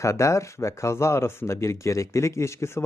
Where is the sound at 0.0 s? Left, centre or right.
Left.